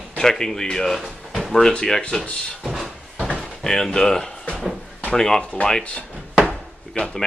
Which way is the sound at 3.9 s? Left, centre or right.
Centre.